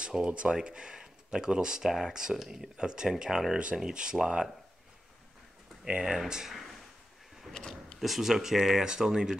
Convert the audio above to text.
Holds like little stacks of 10 counters in each slot. And this was okay. I still needed